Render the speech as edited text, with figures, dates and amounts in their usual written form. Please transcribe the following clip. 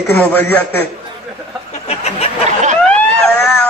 के मोबाइलिया के।